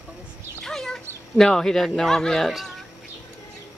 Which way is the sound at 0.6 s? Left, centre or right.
Centre.